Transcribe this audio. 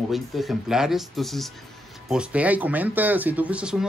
20 ejemplares. Entonces, postea y comenta si tú fuiste uno.